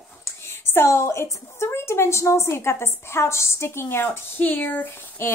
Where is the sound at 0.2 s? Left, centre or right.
Left.